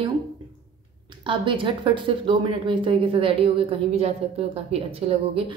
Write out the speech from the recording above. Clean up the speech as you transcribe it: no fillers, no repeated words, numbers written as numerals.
आप भी झटपट सिर्फ 2 मिनट में इस तरीके से रेडी होगे, कहीं भी जा सकते हो, काफ़ी अच्छे लगोगे।